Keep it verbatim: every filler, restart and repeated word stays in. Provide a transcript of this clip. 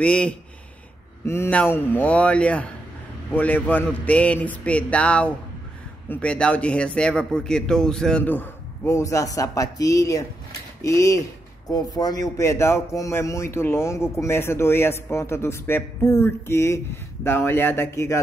Não molha. Vou levando tênis, pedal, um pedal de reserva, porque tô usando, vou usar sapatilha. E conforme o pedal, como é muito longo, começa a doer as pontas dos pés, porque, dá uma olhada aqui, galera.